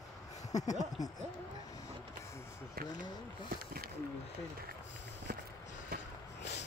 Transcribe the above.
Ja.